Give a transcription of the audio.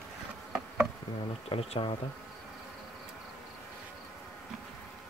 អានោះចោលទៅ។